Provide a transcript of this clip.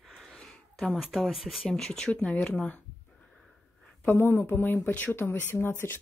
Там осталось совсем чуть-чуть, наверное, по-моему, по моим подсчетам, 18